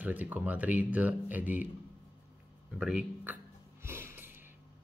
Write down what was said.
Atletico Madrid e di Brick.